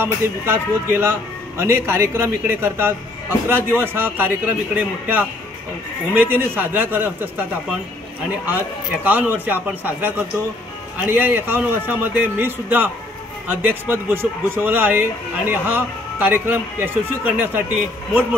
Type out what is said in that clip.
मध्ये विकास होत गेला. अनेक कार्यक्रम इकडे करतात. 11 दिवस हा कार्यक्रम इकडे मोठ्या उमेदीने साजरा करत असतात आपण आणि आज 51 वर्ष आपण साजरा करतो. आणि या 51 वर्षामध्ये मी सुद्धा अध्यक्षपद भूषवलं आहे आणि हा कार्यक्रम यशस्वी करण्यासाठी मोठमोठे.